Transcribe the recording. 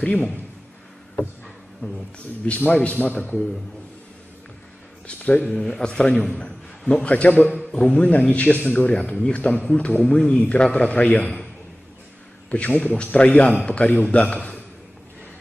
Риму. Вот. Весьма-весьма такое отстраненное. Но хотя бы румыны, они честно говорят, у них там культ в Румынии императора Трояна. Почему? Потому что Троян покорил даков.